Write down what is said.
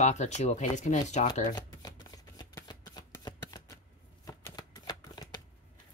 Stalker too, okay? This can be a stalker.